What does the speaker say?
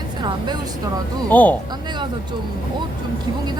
댄스를 안 배우시더라도 딴 데 가서 좀 기본기.